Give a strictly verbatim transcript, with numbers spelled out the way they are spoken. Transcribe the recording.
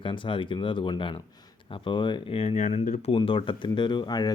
സാധിക്കുന്നത് അതുകൊണ്ടാണ്. അപ്പോൾ ഞാനെന്റെ ഒരു പൂന്തോട്ടത്തിന്റെ ഒരു അഴക്.